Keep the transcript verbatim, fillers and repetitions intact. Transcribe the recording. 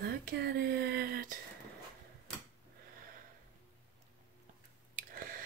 Look at it.